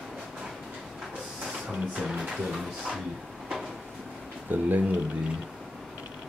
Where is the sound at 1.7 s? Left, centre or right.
Centre.